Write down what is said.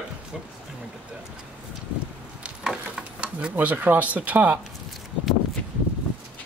Whoop, let me get that. That was across the top.